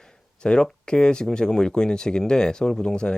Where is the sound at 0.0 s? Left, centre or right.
Centre.